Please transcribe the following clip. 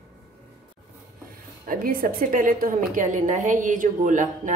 अब ये सबसे पहले तो हमें क्या लेना है, ये जो गोला।